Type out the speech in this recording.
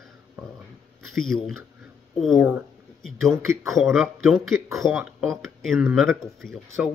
field, or don't get caught up. Don't get caught up in the medical field. So